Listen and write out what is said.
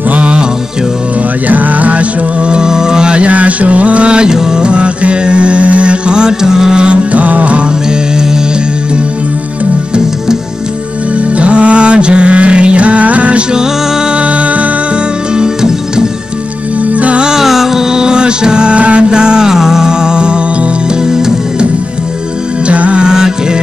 Mong chúa Ya Shua, Ya Shua yo khe khó trong to mê cho trời Ya Shua sao san đạo.